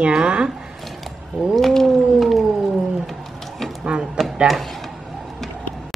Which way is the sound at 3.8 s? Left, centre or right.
Right.